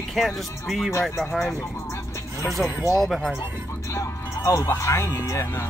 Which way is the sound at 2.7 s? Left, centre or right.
Left.